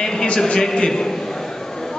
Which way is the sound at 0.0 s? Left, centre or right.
Centre.